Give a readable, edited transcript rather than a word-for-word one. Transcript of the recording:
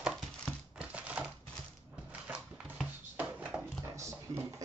So start with the SP.